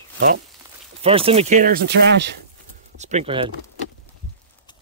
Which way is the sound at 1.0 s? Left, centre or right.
Centre.